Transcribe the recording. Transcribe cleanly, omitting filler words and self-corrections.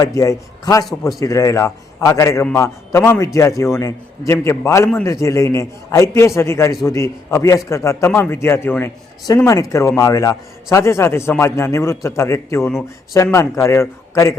ઉપાધ્યાય ખાસ ઉપસ્થિત રહેલા. આ કાર્યક્રમમાં તમામ વિદ્યાર્થીઓને, જેમ કે બાલમંદિરથી લઈને આઈપીએસ અધિકારી સુધી અભ્યાસ કરતા તમામ વિદ્યાર્થીઓને સન્માનિત કરવામાં આવેલા. સાથે સાથે સમાજના નિવૃત્ત થતા વ્યક્તિઓનું સન્માન કાર્યક્રમ.